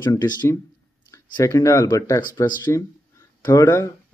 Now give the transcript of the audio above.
Opportunity stream, second آ Alberta express stream, third آ۔